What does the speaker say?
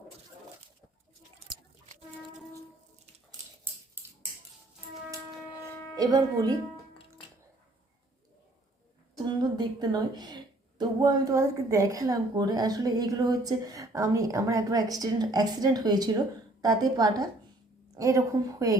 এবার বলি, সুন্দর দেখতে নয়, তবুও আমি তোমাদেরকে দেখালাম করে। আসলে এইগুলো হচ্ছে আমার একবার অ্যাক্সিডেন্ট হয়েছিল, তাতে পাটা এরকম হয়ে।